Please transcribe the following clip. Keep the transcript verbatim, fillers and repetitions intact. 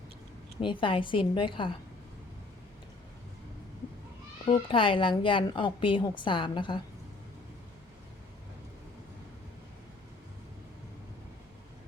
มีสายสิญจน์ด้วยค่ะ รูปถ่ายหลังยันออกปีหกสามนะคะ